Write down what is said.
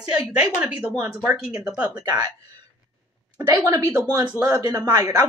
Tell you, they want to be the ones working in the public eye. They want to be the ones loved and admired. I